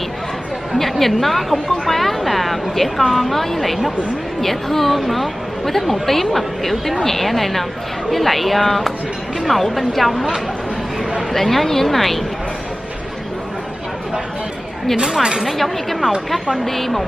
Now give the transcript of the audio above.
Nhìn nó không có quá là trẻ con á, với lại nó cũng dễ thương nữa. Mới thích màu tím mà kiểu tím nhẹ này nè. Với lại cái màu ở bên trong á là nó như thế này. Nhìn ở ngoài thì nó giống như cái màu Kat Von D màu.